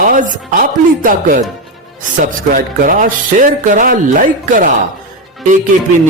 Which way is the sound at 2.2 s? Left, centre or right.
Right.